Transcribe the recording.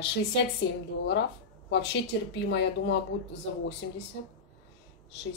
67 долларов. Вообще терпимо, я думала, будет за 80.